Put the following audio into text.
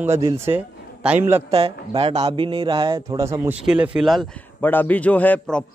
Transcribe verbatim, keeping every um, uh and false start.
दिल से। टाइम लगता है, बैट आ भी नहीं रहा है, थोड़ा सा मुश्किल है फ़िलहाल, बट अभी जो है।